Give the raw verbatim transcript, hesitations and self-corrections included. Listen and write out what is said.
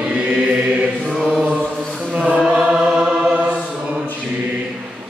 Jezus nas uči.